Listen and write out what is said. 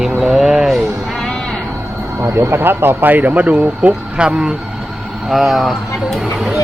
เองเลย ค่ะ เดี๋ยวกระทะต่อไปเดี๋ยวมาดูกุ๊กทำ มาดู